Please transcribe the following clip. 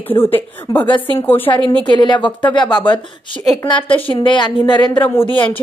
होते. भगतसिंग कोश्यारींनी केलेल्या वक्तव्याबाबत एकनाथ शिंदे यांनी नरेंद्र मोदी यांचे.